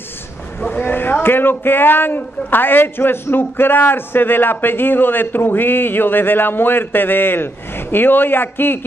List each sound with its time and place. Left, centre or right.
0.6 s a man's voice: left